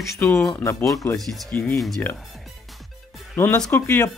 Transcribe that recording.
Почту набор классический ниндзя. Но насколько я